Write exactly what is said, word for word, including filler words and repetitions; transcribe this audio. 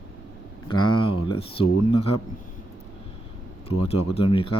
เก้า และ ศูนย์ นะครับ ตัวจอก็จะมี